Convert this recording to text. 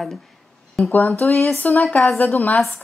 Enquanto isso, na casa do Masca.